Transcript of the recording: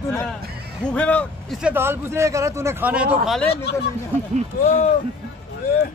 Buffet में इससे दाल पूछ रहे, कह रहा तूने खाना है तो खा ले, नहीं तो नहीं।